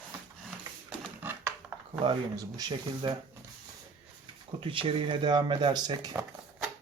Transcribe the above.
Klavyemiz bu şekilde. Kutu içeriğine devam edersek.